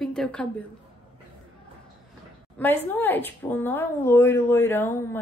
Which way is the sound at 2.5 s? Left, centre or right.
Centre.